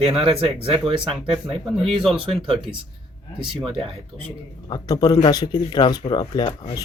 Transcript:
देणाऱ्याचं exact वय सांगता येत नाही, पण he is also in 30s, तिसीमध्ये आहे तो सुद्धा. आत्तापर्यंत असे किती ट्रान्सफर आपल्या?